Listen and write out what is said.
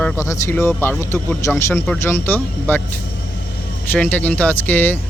কথা ছিল পার্বতীপুর জংশন পর্যন্ত, বাট ট্রেনটা কিন্তু আজকে